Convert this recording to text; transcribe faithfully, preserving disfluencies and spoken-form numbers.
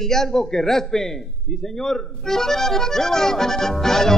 Algo que raspe. Sí, señor. ¡Vámonos! A la